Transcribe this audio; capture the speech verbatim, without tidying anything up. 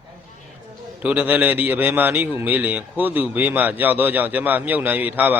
ထိုတသလဲသည်အဘယ်မှာနည်းဟုမေးလျှင်ခိုးသူဘေးမှကြောက်သောကြောင့်ကျမမြှုပ်နှံ၍ထားပါ။